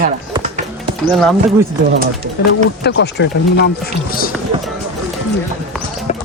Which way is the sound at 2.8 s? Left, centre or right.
Left.